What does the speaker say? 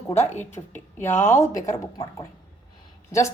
ಕೂಡ 850. ಯಾವ್ದು ಬೇಕಾದ್ರೂ ಬುಕ್ ಮಾಡ್ಕೊಳ್ಳಿ. ಜಸ್ಟ್.